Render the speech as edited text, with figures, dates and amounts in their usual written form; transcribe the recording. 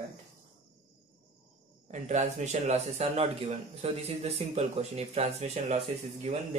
And transmission losses are not given. So this is the simple question. If transmission losses is given,